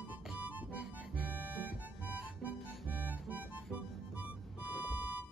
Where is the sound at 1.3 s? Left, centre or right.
Right.